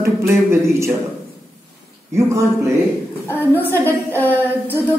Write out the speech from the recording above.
To play with each other. You can't play. No sir, that जो दो।